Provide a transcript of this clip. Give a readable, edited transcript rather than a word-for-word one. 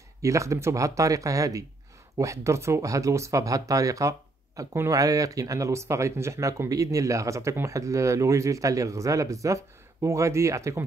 الا خدمتوا بهذه الطريقة هذه وحضرتوا هذه الوصفة بهذه الطريقة، كونوا على يقين ان الوصفة غادي تنجح معكم بإذن الله، غتعطيكم واحد le résultat اللي غزاله بزاف وغادي يعطيكم.